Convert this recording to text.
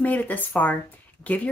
Made it this far, give your